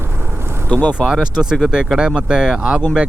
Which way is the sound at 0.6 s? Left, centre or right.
Left.